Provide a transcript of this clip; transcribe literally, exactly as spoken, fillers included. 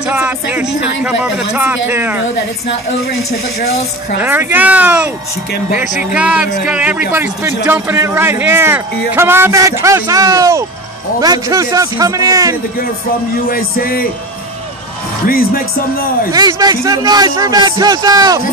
Top here. She's gonna come over the top here. You know that it's not over until the girls cross. There we go. She came back. Here she comes. Everybody's been dumping it right here. Come on, Mancuso! Mancuso coming in. The girl from U S A. Please make some noise. Please make some noise for Mancuso.